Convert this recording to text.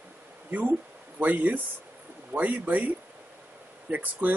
Uy is y by x square.